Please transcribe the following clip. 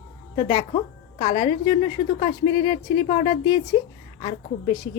তো দেখো, কালারের জন্য শুধু কাশ্মীরি red chilli powder দিয়েছি, আর খুব বেশি।